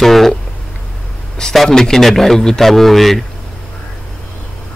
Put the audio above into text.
So start making the drive bootable.